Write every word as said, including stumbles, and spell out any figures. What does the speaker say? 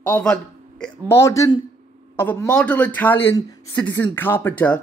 of a modern, of a model Italian citizen carpenter.